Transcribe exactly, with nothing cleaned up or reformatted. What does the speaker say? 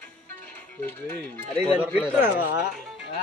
అరే, దాన్ని పెట్టురావా?